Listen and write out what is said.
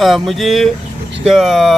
म्हणजे.